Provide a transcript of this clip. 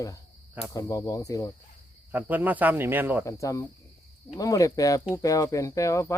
ครับ คันบอกสิรถ คันเพิ่นมาซ้ำนี่แม่นรถ คันซ้ำมันบ่ได้แปลผู้แปลว่าเป็นแปลว่า